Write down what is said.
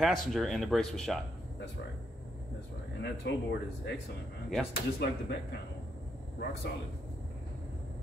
Passenger and the brace was shot. That's right. That's right. And that toe board is excellent, man. Yeah. Just like the back panel. Rock solid.